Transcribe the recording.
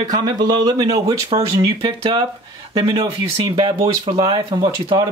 Comment below, let me know which version you picked up. Let me know if you've seen Bad Boys for Life and what you thought.